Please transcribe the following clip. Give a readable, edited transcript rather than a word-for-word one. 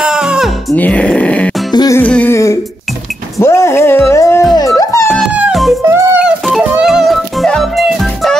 What?